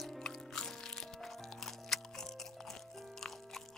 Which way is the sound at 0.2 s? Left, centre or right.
Centre.